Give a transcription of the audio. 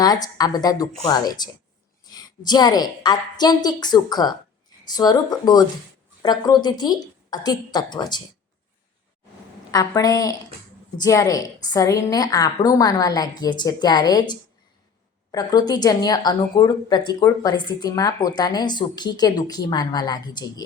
જ આ બધા દુઃખો આવે છે. જ્યારે આત્યંતિક સુખ સ્વરૂપ બોધ પ્રકૃતિથી અતીત તત્વ છે. આપણે જ્યારે શરીરને આપણું માનવા લાગીએ છીએ ત્યારે જ પ્રકૃતિજન્ય અનુકૂળ પ્રતિકૂળ પરિસ્થિતિમાં પોતાને સુખી કે દુઃખી માનવા લાગી જઈએ.